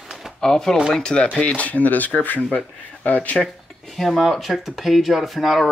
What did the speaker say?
I'll put a link to that page in the description, but check him out, check the page out if you're not already.